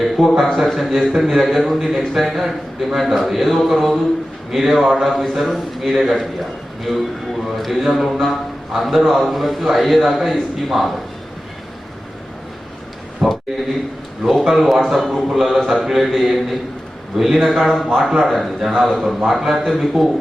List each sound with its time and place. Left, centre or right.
0.2 s a man's voice: centre
5.0 s a man's voice: centre
13.2 s a sound: centre
14.4 s a man's voice: centre